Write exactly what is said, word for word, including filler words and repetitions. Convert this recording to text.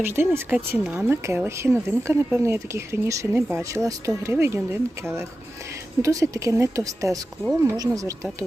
Завжди низька ціна на келихи. Новинка, напевно, я таких раніше не бачила. сто гривень один келих. Досить таке не товсте скло, можна звертати.